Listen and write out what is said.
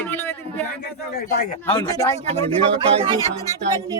అవును.